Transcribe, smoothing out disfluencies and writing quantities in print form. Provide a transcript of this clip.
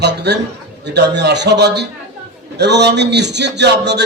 থাকবেন, এটা আমি আশাবাদী এবং আমি নিশ্চিত যে আপনাদের।